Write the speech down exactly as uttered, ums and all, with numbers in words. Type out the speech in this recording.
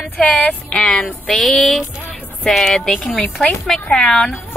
Dentist, and they said they can replace my crown.